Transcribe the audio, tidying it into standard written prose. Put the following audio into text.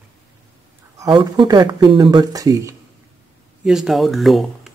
Output at pin number 3 is now low.